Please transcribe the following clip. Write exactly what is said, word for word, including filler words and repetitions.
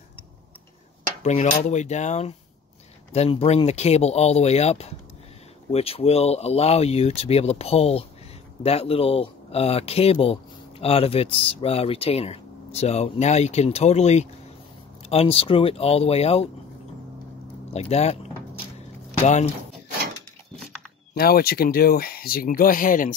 Bring it all the way down, then bring the cable all the way up, which will allow you to be able to pull that little, uh, cable out of its, uh, retainer. So now you can totally unscrew it all the way out, like that. Done. Now what you can do is you can go ahead and